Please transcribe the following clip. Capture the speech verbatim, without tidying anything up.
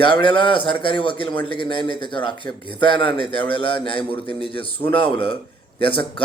ज्यावेळेला सरकारी वकील म्हटले की नाही नाही, त्याच्यावर आक्षेप घेता येणार नाही, त्यावेळेला न्यायमूर्तींनी जे सुनावलं त्याचं.